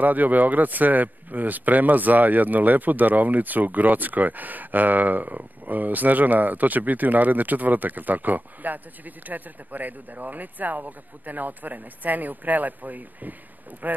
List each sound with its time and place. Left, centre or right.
0.0 s a man's voice: right